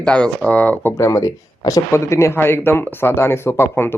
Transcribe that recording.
डाव्या कोपऱ्यामध्ये. अशा पद्धतीने हा एकदम साधा आणि सोपा फॉर्म.